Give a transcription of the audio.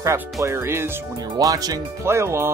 Craps player is when you're watching. Play along.